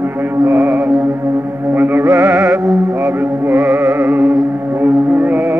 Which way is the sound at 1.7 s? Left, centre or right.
Right.